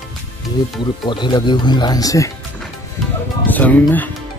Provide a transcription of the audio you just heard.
ये पूरे पौधे लगे हुए हैं लाइन से सभी में।